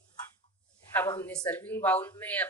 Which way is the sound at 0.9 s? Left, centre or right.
Centre.